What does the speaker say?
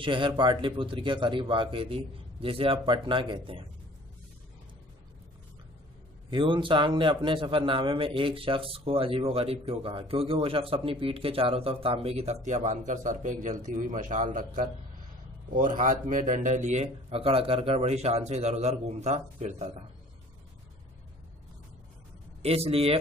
शहर पाटलिपुत्र के करीब वाक़ थी, जिसे अब पटना कहते हैं। ह्यून सांग ने अपने सफ़रनामे में एक शख्स को अजीबो गरीब क्यों कहा? क्योंकि वो शख्स अपनी पीठ के चारों तरफ तांबे की तख्तियाँ बांधकर सर पे एक जलती हुई मशाल रखकर और हाथ में डंडे लिए अकड़ अकड़ कर बड़ी शान से इधर उधर घूमता फिरता था, इसलिए।